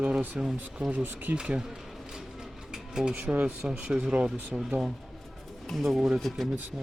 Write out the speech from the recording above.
Зараз я вам скажу, скільки. Получается 6 градусів, да. Доволі таки міцне.